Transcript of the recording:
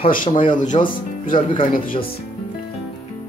Haşlamaya alacağız. Güzel bir kaynatacağız.